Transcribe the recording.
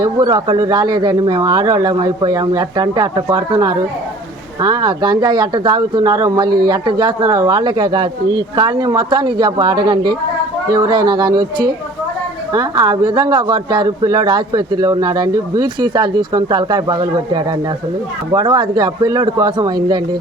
ఎవరు ఒకళ్ళు రాలేదండి. మేము ఆడవాళ్ళం అయిపోయాము. ఎట్టంటే అట్ట కొడుతున్నారు. గంజాయి ఎట్ట తాగుతున్నారో మళ్ళీ ఎట్ట చేస్తున్నారో వాళ్ళకే కాదు, ఈ కాలనీ మొత్తాన్ని అడగండి ఎవరైనా కానీ వచ్చి. ఆ విధంగా కొట్టారు. పిల్లోడు ఆసుపత్రిలో ఉన్నాడండి. బీర్ సీసాలు తీసుకొని తలకాయ పగలు కొట్టాడండి. అసలు గొడవ అది ఆ పిల్లోడి కోసం అయిందండి.